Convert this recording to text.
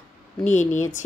নিয়ে নিয়েছি।